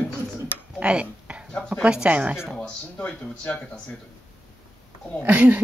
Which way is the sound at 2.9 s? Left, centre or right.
Centre.